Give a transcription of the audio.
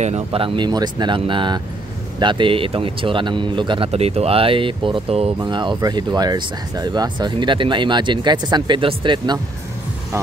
No? Parang memories na lang na dati itong itsura ng lugar na to dito ay puro to mga overhead wires, diba? So hindi natin ma-imagine kahit sa San Pedro Street, no?